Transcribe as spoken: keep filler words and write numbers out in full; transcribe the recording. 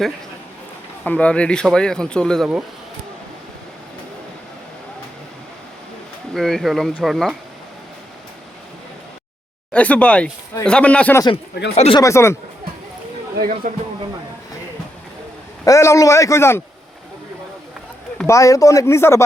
আমরা রেডি সবাই, এখন চলে যাব। এই হলাম ঝর্ণা। এই সব ভাই যাবেন না, আসেন আসেন, এই তো সবাই চলেন। এই লাবলু ভাই কই যান ভাই? এটা তো অনেক নিচার।